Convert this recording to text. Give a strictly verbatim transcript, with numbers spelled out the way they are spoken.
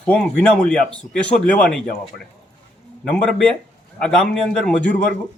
Form વિનામૂલ્યે આપશું, કેશોદ લેવા નહીં જવા પડે. નંબર બે, આ ગામની અંદર મજૂર વર્ગ.